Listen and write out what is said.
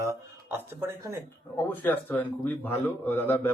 আসতে পারে এখানে? অবশ্যই আসতে পারেন, খুবই ভালো দাদা।